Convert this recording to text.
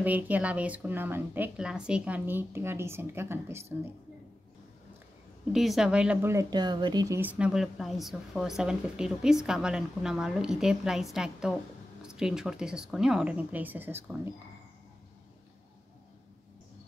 వేర్కి అలా వేసుకున్నామంటే క్లాసీగా, నీట్గా, డీసెంట్గా కనిపిస్తుంది. It is available at very reasonable price of ₹750. కావాలనుకున్న వాళ్ళు ఇదే ప్రైస్ ట్యాగ్తో స్క్రీన్ షాట్ తీసేసుకొని ఆర్డర్ని ప్లేస్ చేసేసుకోండి.